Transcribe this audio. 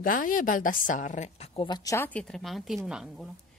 Gaia e Baldassarre, accovacciati e tremanti in un angolo.